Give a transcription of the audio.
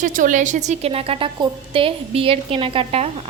চলে এসেছি কেনাকাটা করতে, বিয়ের কেনাকাটা।